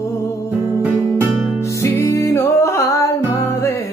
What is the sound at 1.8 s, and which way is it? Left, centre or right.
Music, left.